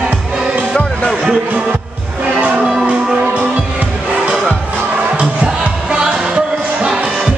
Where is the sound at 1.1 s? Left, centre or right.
Centre.